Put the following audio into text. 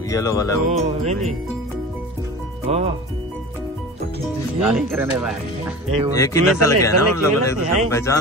Yellow वाला वो। ओ, नहीं। वाह। एक ही नस्ल के हैं ना, उन लोगों ने एक दूसरे को पहचान।